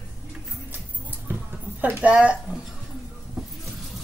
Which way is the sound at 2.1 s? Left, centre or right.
Centre.